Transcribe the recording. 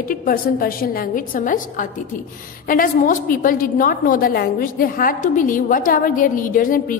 Person Persian language समझ आती थी। And as most people did not know the language, they had to believe whatever their leaders and